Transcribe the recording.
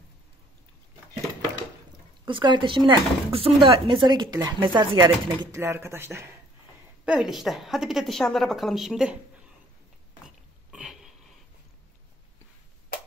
Kız kardeşimle kızım da mezara gittiler. Mezar ziyaretine gittiler arkadaşlar. Böyle işte. Hadi bir de dışarılara bakalım şimdi.